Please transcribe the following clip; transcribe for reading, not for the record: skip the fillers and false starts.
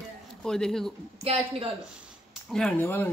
और देखें, कैश निकालो। ये वाला।